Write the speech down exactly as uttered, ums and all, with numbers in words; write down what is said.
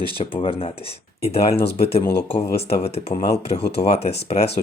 Ще повернетесь. Ідеально збити молоко, виставити помел, приготувати еспресо.